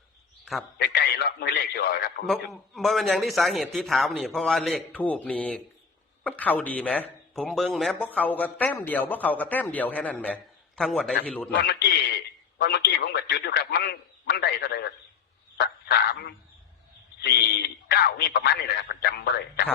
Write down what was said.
ครับ ใกล้ๆ แล้วมื้อเลขสิออกครับผม บ่แม่นหยังที่สาเหตุที่ถามนี่ เพราะว่าเลขธูปนี่ มันเข้าดีแหม ผมเบิ่งแหม บ่เข้าก็แต้มเดียว บ่เข้าก็แต้มเดียวแค่นั้นแหม ถ้างวดใดที่หลุดนะ วันเมื่อกี้ผมก็จุดอยู่ครับ มันได้เท่าไหร่ 349 นี่ประมาณนี้แหละครับ ผมจำบ่ได้ จำ